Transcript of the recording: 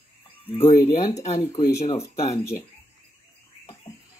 Gradient and equation of tangent.